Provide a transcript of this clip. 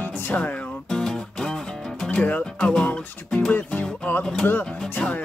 Time. Girl, I want to be with you all of the time.